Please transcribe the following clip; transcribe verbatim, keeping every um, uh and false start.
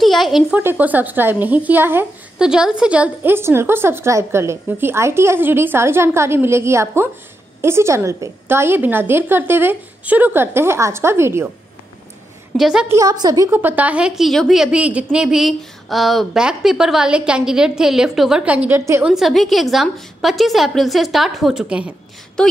I infotech को subscribe नहीं किया है तो जल्द से जल्द इस चैनल को सब्सक्राइब कर लें, क्योंकि I T I से जुड़ी सारी जानकारी मिलेगी आपको इसी चैनल पे। तो आइए बिना देर करते हुए शुरू करते हैं आज का वीडियो। जैसा कि आप सभी को पता है कि जो भी अभी जितने भी बैक पेपर वाले कैंडिडेट थे, left over candidate थे, उन सभी के एग्ज़ाम पच्चीस अप्रैल से स्टार्ट हो चुके हैं। तो।